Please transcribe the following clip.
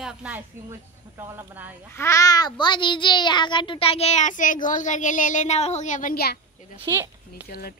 अपना आइसक्रीम को छोटा वाला बनाएगा। हाँ, बहुत इजी है, यहाँ का टूटा गया, यहाँ से गोल करके ले लेना और हो गया, बन गया। नीचे वाला।